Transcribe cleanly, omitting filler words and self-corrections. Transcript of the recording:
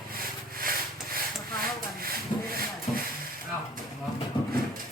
ราคาเท่ากัน อ้าว